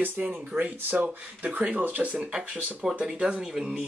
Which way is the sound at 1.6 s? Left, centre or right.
Right.